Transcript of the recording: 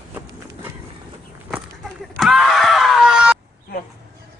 Come on.